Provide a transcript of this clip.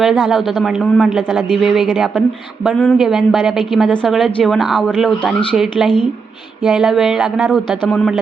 वेळ झाला होता, तर म्हणून म्हटलं चला दिवे वगैरे आपण बनवून घेऊया. आणि बऱ्यापैकी माझं सगळं जेवण आवरलं होतं आणि शेटलाही यायला वेळ लागणार होता, तर म्हणून म्हटलं.